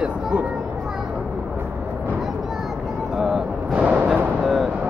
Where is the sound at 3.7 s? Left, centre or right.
Right.